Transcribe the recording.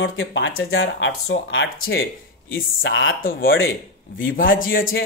કે 5808 છે એ 7 વડે વિભાજ્ય છે.